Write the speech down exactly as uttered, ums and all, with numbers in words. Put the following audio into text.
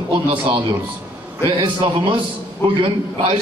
Onu da sağlıyoruz. Ve esnafımız bugün ayrıca